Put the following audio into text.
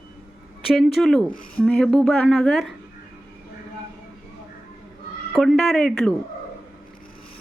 చెంచులు Mahabubnagar, కొండారెడ్లు.